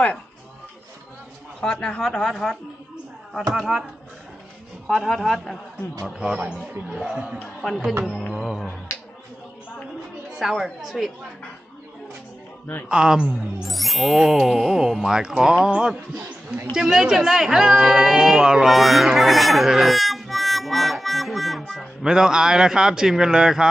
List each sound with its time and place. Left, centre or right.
1.6 s speech: centre
4.9 s speech: centre
6.1 s speech: centre
8.3 s speech: centre
8.9 s a sound: left
10.5 s speech: centre
12.9 s speech: centre
13.7 s speech: centre
18.7 s harmonica: centre
22.0 s speech: centre